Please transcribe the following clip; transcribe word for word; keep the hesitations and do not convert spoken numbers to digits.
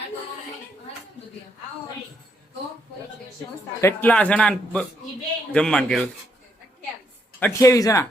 કેટલા જણા જમવાનું કર્યું? અઠ્યાવીસ જણા.